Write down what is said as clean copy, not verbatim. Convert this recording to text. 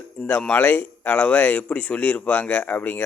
இந்த மழை அளவை எப்படி சொல்லியிருப்பாங்க அப்படிங்கிற.